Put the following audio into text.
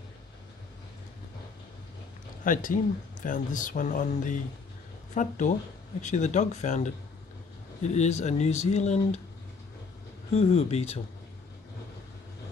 Hi team, found this one on the front door. Actually, the dog found it. It is a New Zealand huhu beetle.